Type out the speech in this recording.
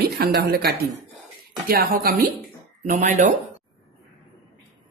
ঠাণ্ডা হ'লে কাটিম। এতিয়া আহক আমি নমাই লওঁ।